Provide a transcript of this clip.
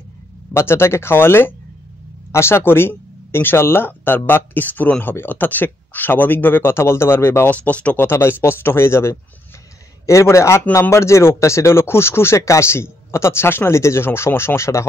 বাচ্চাটাকে খাওয়ালে আশা করি ইনশাআল্লাহ তার বাক স্ফুরণ হবে, অর্থাৎ সে স্বাভাবিকভাবে কথা বলতে পারবে বা অস্পষ্ট কথাটা স্পষ্ট হয়ে যাবে। এরপরে 8 নাম্বার যে রোগটা সেটা হলো খুসখুসে কাশি, অর্থাৎ শ্বাসনালীতে যে সমস্যাটা।